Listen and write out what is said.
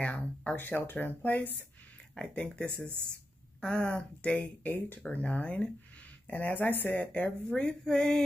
Now, our shelter in place. I think this is day 8 or 9. And as I said, everything